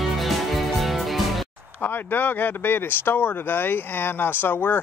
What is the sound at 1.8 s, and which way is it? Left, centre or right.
Speech, left.